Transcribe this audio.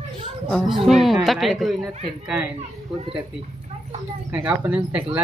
શું તકલીફ? નથી ને કાંઈ નહીં, કુદરતી કંઈક આપણને એમ થાય કે.